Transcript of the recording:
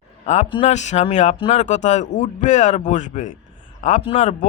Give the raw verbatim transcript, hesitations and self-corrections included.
আপনার স্বামী আপনার কথায় উঠবে আর বসবে। আপনার।